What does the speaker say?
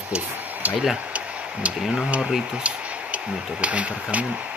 Pues, baila. Como tenía unos ahorritos, me tocó comprar camión.